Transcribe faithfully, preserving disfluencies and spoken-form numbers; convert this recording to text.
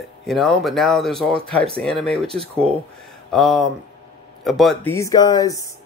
You know, but now there's all types of anime, which is cool. Um, but these guys,